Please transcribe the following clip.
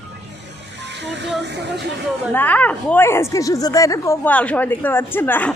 সূর্য অস্ত সূর্যোদয়। না কই আজকে সূর্যোদয়, এটা কপাল সবাই দেখতে পাচ্ছে না।